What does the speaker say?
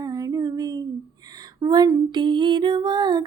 ಕಾಣುವೆ. ಒಂಟಿ ಇರುವಾಗ.